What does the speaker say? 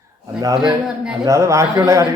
അല്ലാതെ ബാക്കിയുള്ള കാര്യങ്ങൾ.